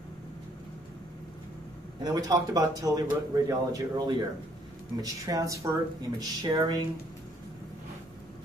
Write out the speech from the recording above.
And then we talked about teleradiology earlier. Image transfer, image sharing.